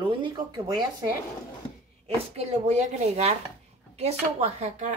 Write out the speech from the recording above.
Lo único que voy a hacer es que le voy a agregar queso Oaxaca.